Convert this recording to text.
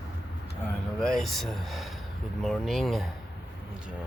Hello guys, good morning. Medyo